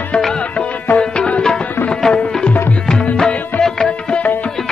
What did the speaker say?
लाखों के साथ चले। इनके सदके।